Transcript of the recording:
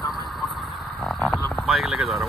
मतलब बाइक लेके जा रहा हूँ।